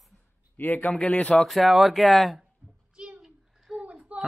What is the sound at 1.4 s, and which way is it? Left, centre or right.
Speech, centre.